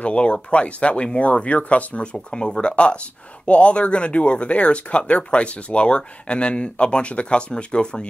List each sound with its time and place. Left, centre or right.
0.0 s speech: left
2.1 s speech: centre